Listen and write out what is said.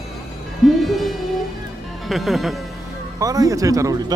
윤수민님. 화랑이가 제일 잘 어울린다.